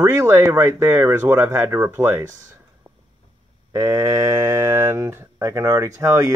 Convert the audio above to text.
Relay right there is what I've had to replace. And I can already tell you.